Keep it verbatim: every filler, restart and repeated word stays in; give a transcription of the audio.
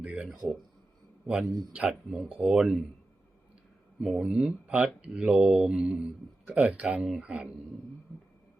เดือนหก วันฉัตรมงคล หมุนพัดลม เอ้ยกังหัน